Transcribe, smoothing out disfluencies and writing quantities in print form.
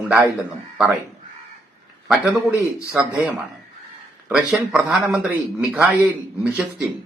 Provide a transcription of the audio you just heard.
ഉണ്ടായില്ലെന്നും പറയുന്നു. മറ്റൊന്നുകൂടി ശ്രദ്ധേയമാണ്. റഷ്യൻ പ്രധാനമന്ത്രി മിഖായേൽ മിഷുസ്റ്റിൻ